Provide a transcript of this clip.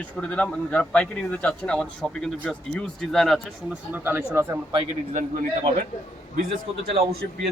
শেষ করে দিলাম। এবং যারা পাইকারি নিতে চাচ্ছেন, আমাদের শপে কিন্তু হিউজ ডিজাইন আছে, সুন্দর সুন্দর কালেকশন আছে, আমরা পাইকারি ডিজাইনগুলো নিতে পারবেন। বিজনেস করতে চাইলে অবশ্যই।